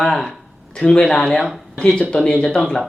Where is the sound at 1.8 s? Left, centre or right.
Centre.